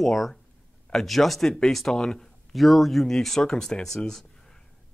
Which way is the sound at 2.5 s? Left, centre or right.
Centre.